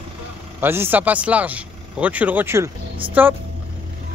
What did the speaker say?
Vas-y, ça passe large. Recule, recule. Stop.